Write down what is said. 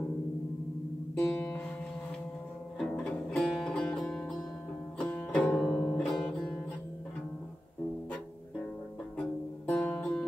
(no speech)